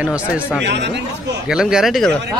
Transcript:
ఆయన వస్తే ఇస్తా అంటున్నారు. గెలం గ్యారంటీ కదా.